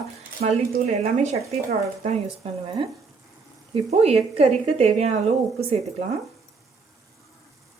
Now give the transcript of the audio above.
மல்லித்தூள் எல்லாமே சக்தி ப்ராடக்ட் தான் யூஸ் பண்ணுவேன். இப்போது எக் கறிக்கு தேவையான அளவு உப்பு சேர்த்துக்கலாம்.